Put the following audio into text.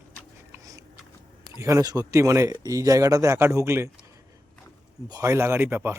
এখানে সত্যি মানে এই জায়গাটাতে একা ঢুকলে ভয় লাগারই ব্যাপার।